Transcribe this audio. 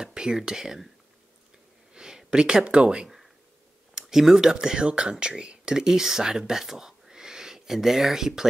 Appeared to him. But he kept going. He moved up the hill country to the east side of Bethel, and there he